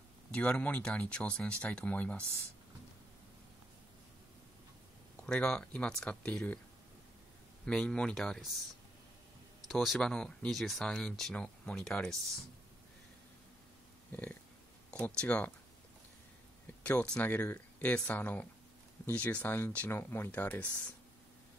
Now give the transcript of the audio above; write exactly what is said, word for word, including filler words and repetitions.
デュアルモニターに挑戦したいと思います。これが今使っているメインモニターです。東芝のにじゅうさんインチのモニターです。えー、こっちが今日つなげる Acer のにじゅうさんインチのモニターです。